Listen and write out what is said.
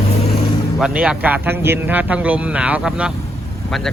วันนี้อากาศทั้งเย็นฮะทั้งลมหนาวครับเนาะ บรรยา